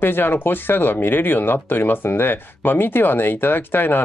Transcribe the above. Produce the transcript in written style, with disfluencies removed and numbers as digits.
ページ、公式サイトが見れるようになっておりますんで、まあ、見てはね、いただきたいな。